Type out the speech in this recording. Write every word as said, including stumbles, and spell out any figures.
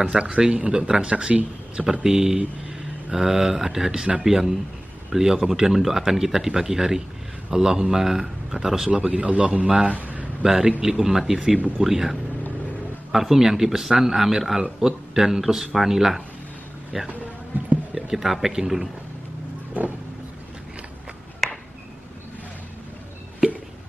Transaksi untuk transaksi seperti uh, ada hadis Nabi yang beliau kemudian mendoakan kita di pagi hari. Allahumma, kata Rasulullah begini, Allahumma barik li ummati fi bukuriha. Parfum yang dipesan Amir Al-Ud dan Rus Vanilla. Ya, yuk kita packing dulu.